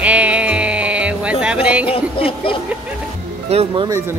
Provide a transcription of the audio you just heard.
Hey, what's happening? There's mermaids in